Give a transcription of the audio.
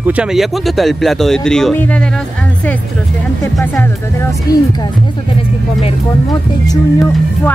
Escúchame, ¿y a cuánto está el plato de trigo? Comida de los ancestros, de antepasados, de los incas. Esto tenés que comer con mote, chuño,